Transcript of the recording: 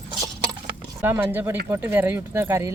எல்லாம் மஞ்சள் பொடி போட்டு விரவி விட்டு தான் கறியில்.